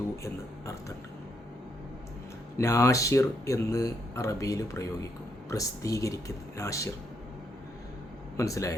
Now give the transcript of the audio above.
എന്ന് അർത്ഥമുണ്ട്. നാഷിർ എന്ന് അറബിയിൽ പ്രയോഗിക്കും, പ്രസിദ്ധീകരിക്കുന്നു, നാഷിർ. മനസ്സിലായി?